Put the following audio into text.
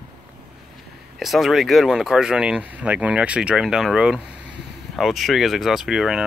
It sounds really good when the car's running, like when you're actually driving down the road. I'll show you guys the exhaust video right now.